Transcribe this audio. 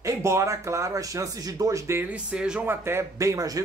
Embora, claro, as chances de dois deles sejam até bem mais